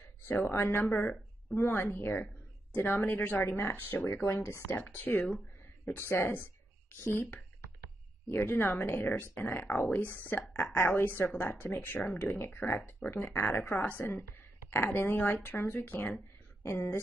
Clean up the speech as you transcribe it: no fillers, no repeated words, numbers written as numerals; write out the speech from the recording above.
So on number 1 here, denominators already matched, so we're going to step 2, which says keep your denominators, and I always circle that to make sure I'm doing it correct. We're going to add across and add any like terms we can. In this